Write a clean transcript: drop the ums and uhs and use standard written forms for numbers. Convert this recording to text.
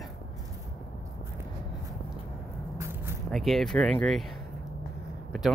I get if you're angry, but don't.